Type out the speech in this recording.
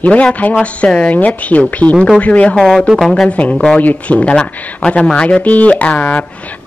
如果有睇我上一條片 Grocery Haul，都講緊成個月前㗎啦，我就買咗啲。